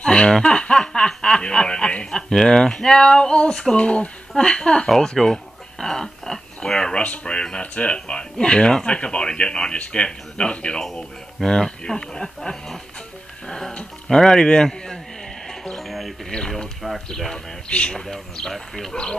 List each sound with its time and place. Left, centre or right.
0.0 s speech: left
0.7 s snicker: centre
2.0 s speech: centre
3.8 s speech: left
4.8 s speech: centre
7.6 s speech: left
8.1 s speech: left
15.4 s music: centre
15.8 s music: centre
16.3 s speech: centre
17.6 s speech: left